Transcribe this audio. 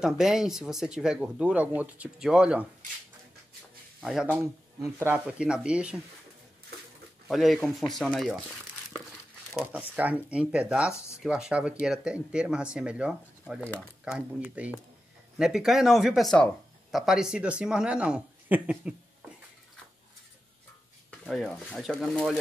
Também, se você tiver gordura, algum outro tipo de óleo, ó. Aí já dá um trato aqui na bicha. Olha aí como funciona aí, ó. Corta as carnes em pedaços, que eu achava que era até inteira, mas assim é melhor. Olha aí, ó. Carne bonita aí. Não é picanha não, viu, pessoal? Tá parecido assim, mas não é não. Aí, ó. Aí jogando no óleo.